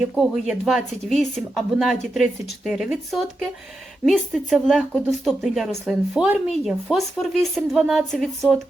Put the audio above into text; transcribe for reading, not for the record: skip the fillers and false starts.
Якого є 28 або навіть 34%, міститься в легкодоступній для рослин формі, є фосфор 8-12%.